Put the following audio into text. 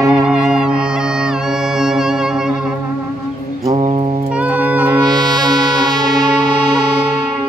(no speech)